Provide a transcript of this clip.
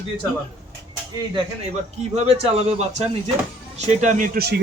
দিয়ে চালাবে। এই দেখেন এবার কিভাবে চালাবে বাচ্চা নিজে, সেটা আমি একটু শিখে।